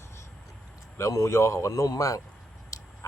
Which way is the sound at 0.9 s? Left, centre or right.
Left.